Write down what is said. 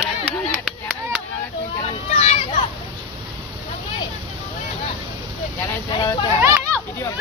Jalan, jalan, jalan.